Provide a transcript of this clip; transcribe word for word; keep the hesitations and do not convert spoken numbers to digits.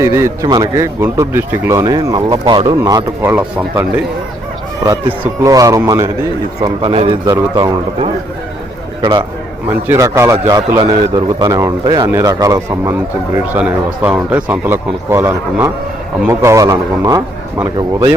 ఇది వచ్చి మనకి గుంటూరు డిస్టిక్లోని నల్లపాడు నాటుకోళ్ల సంత అండి. ప్రతి శుక్రవారం అనేది ఈ సంత అనేది జరుగుతూ ఉంటుంది. ఇక్కడ మంచి రకాల జాతులు అనేవి దొరుకుతూనే ఉంటాయి. అన్ని రకాలకు సంబంధించిన బ్రీడ్స్ అనేవి వస్తూ ఉంటాయి. సంతలో కొనుక్కోవాలనుకున్నా, అమ్ముకోవాలనుకున్నా మనకి ఉదయం.